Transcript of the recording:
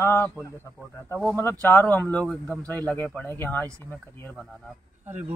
हाँ, full support रहता है वो, मतलब चारों हम लोग एकदम सही लगे पड़े कि हाँ इसी में करियर बनाना। अरे।